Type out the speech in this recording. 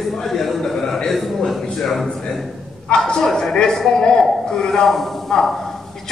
ス前でやるんだから、レース後も一緒にやるんですね。あ、そうですね。レース後もクールダウン、まあ一